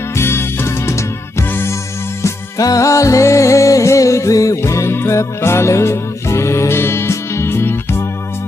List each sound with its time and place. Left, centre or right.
0.1 s music: left
1.5 s music: left
2.2 s music: left